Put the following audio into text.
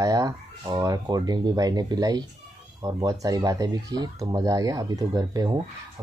आया और cold drink भी भाई ने पिलाई और बहुत सारी बातें भी की, तो मज़ा आ गया। अभी तो घर पे हूँ।